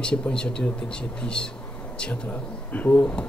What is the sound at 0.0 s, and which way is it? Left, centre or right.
Speech, centre.